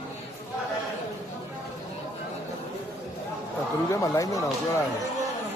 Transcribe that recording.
ဘလူထဲမှာ line မြင်တော့ပြောလိုက်။